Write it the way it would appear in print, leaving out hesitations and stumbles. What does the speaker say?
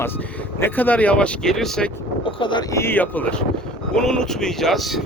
Ne kadar yavaş gelirsek o kadar iyi yapılır. Bunu unutmayacağız.